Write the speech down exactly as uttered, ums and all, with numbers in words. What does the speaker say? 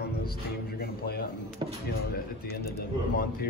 Those teams are gonna play out, and you know, at the end of the month here.